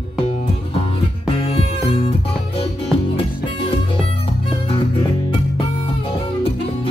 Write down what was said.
(no speech)